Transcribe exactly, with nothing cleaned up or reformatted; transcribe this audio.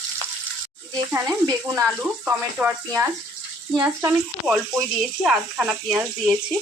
যে এখানে বেগুন, আলু, টমেটো আর পেঁয়াজ। পেঁয়াজটা আমি খুব অল্পই দিয়েছি, আধখানা পেঁয়াজ দিয়েছি।